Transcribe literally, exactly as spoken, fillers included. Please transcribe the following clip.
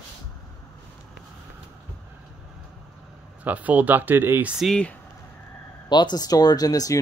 It's got full ducted A C. Lots of storage in this unit.